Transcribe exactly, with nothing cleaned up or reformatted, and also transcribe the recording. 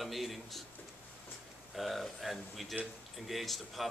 Of meetings, uh, and we did engage the public.